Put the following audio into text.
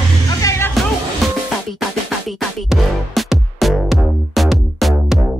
Okay, let's go.